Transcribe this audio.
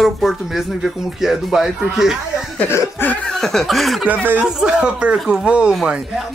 Aeroporto mesmo e ver como que é Dubai, porque já pensou, eu perco o voo, mãe?